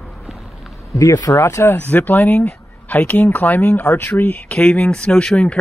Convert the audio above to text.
Via Ferrata, ziplining, hiking, climbing, archery, caving, snowshoeing,